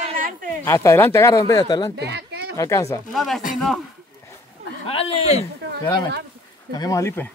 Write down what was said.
Hasta adelante, agarra, hombre, hasta adelante. No alcanza. No, vecino. ¡Dale! Espérame. Cambiamos al Lipe.